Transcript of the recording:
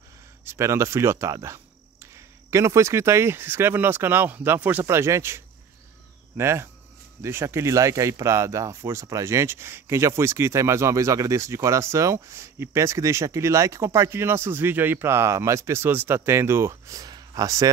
Esperando a filhotada. Quem não for inscrito aí, se inscreve no nosso canal, dá uma força pra gente, né? Deixa aquele like aí pra dar uma força pra gente. Quem já foi inscrito aí, mais uma vez eu agradeço de coração. E peço que deixe aquele like e compartilhe nossos vídeos aí pra mais pessoas estar tendo acesso.